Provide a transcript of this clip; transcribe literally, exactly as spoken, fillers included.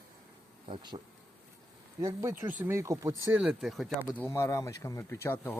Так що, якби цю сімейку підсилити хоча б двома рамочками печатного.